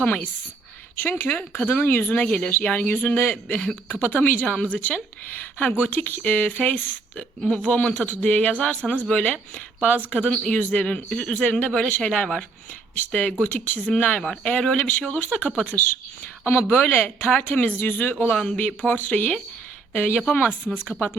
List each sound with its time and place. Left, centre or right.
0.0 s speech: left; by 10.6 s centre
10.6 s speech: left
13.4 s speech: left
16.4 s speech: left